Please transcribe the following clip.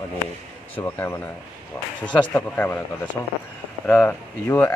अनि शुभकामना, सुस्वास्थ्यको कामना गर्दछौँ। र यो।